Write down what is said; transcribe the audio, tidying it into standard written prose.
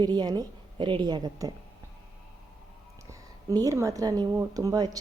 ಬಿರಿಯಾನಿ ರೆಡಿಯಾಗತ್ತೆ. ನೀರು ಮಾತ್ರ ನೀವು ತುಂಬ.